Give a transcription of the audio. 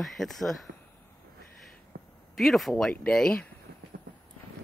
It's a beautiful white day.